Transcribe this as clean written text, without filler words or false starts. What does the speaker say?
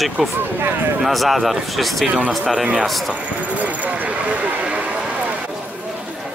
Na Zadar. Wszyscy idą na Stare Miasto.